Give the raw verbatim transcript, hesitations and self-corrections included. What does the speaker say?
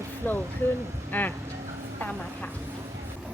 Flow ขึ้น อ่ะ ตามมาค่ะ